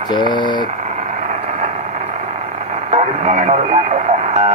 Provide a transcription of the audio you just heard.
Cek.